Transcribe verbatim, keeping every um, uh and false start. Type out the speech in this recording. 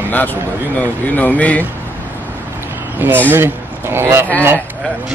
Natural, but you know, you know me. You know me. I don't rap, you know.